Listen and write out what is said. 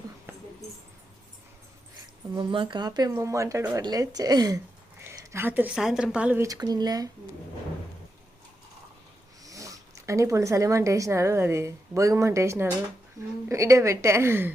అమ్మమ్మ కాపే అమ్మమ్మ అంటాడు వాడు లేచే. రాత్రి సాయంత్రం పాలు వీచుకునిలే అని పళ్ళు సలిమంట వేసినారు, అది భోగిమంట వేసినారు, వీడియో పెట్టా.